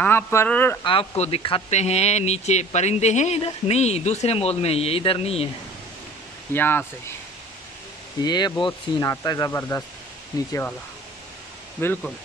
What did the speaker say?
यहाँ पर आपको दिखाते हैं, नीचे परिंदे हैं, इधर नहीं, दूसरे मॉल में ये, इधर नहीं है। यहाँ से ये बहुत सीन आता है ज़बरदस्त, नीचे वाला बिल्कुल।